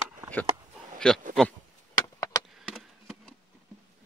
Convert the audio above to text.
Gee, kom.